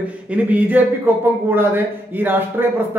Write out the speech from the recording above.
ഇനി BJPക്കൊപ്പം കൂടാതെ ഈ രാഷ്ട്രീയ പ്രസ്ഥാനം.